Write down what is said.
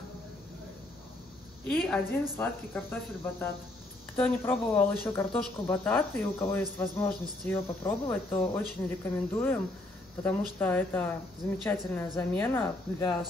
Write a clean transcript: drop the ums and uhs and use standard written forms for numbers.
И один сладкий картофель батат. Кто не пробовал еще картошку батат и у кого есть возможность ее попробовать, то очень рекомендуем, потому что это замечательная замена для